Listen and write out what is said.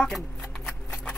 Fucking.